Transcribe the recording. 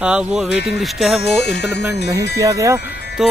वो waiting list है वो इम्प्लीमेंट नहीं किया गया। तो।